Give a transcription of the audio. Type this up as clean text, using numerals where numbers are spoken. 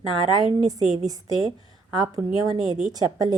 నారాయణుని సేవిస్తే ఆ పుణ్యం అనేది చెప్పలేము.